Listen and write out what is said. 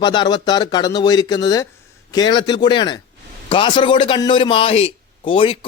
66 കടന്നുപോയിരിക്കുന്നത് കേരളത്തിൽ കൂടെയാണ്. കാസർഗോഡ്, കണ്ണൂർ, മാഹി, കോഴിക്കോട്.